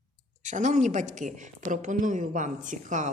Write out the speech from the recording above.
Шановні батьки, пропоную вам цікаву.